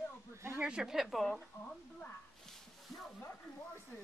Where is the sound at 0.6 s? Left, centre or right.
Centre.